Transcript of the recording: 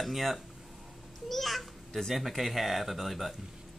Yep. Yeah. Does Aunt McKate have a belly button?